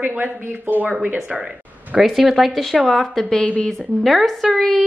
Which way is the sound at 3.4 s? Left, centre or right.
Left.